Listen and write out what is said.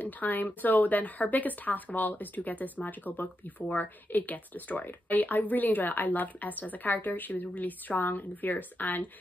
In time. So then her biggest task of all is to get this magical book before it gets destroyed. I really enjoyed it. I loved Esta as a character. She was really strong and fierce, and